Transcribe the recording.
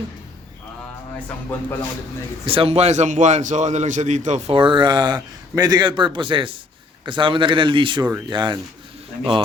Ah, isang buwan pa lang ulit na. Isang buwan, isang buwan. So ano lang siya dito for medical purposes. Kasama na rin ang leisure. Yan. Oh.